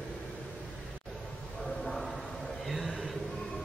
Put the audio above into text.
Ya.